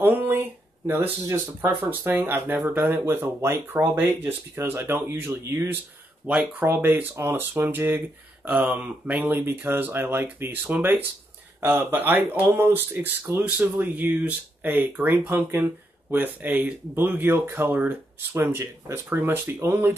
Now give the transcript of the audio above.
Now this is just a preference thing. I've never done it with a white crawbait just because I don't usually use white crawbaits on a swim jig, mainly because I like the swim baits. But I almost exclusively use a green pumpkin with a bluegill colored swim jig. That's pretty much the only